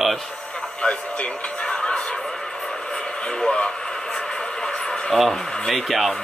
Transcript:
Gosh. I think you are. Oh, make out.